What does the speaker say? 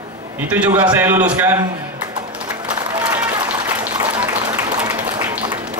Itu juga saya luluskan.